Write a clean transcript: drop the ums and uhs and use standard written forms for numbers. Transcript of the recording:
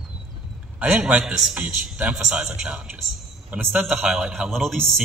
I didn't write this speech to emphasize our challenges, but instead to highlight how little these